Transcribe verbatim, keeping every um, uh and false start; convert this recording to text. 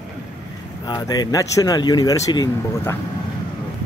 Uh, the National University in Bogota.